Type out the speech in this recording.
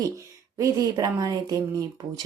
વિધિ પ્રમાણે તેમની પૂજા.